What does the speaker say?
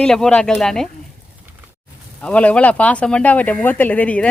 வெளியில போறாக்கள் தானே. அவ்வளோ எவ்வளோ பாசம் அவட்ட முகத்தில் தெரியுது.